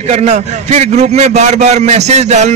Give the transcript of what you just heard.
करना, फिर ग्रुप में बार बार मैसेज डालना।